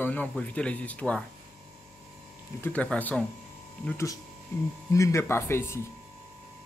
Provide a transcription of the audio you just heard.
Nom pour éviter les histoires. De toutes les façons, nous tous, nul n'est parfait ici.